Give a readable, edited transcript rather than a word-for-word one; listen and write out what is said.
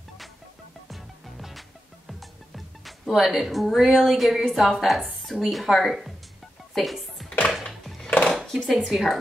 Blend it. Really give yourself that sweetheart face. Keep saying sweetheart.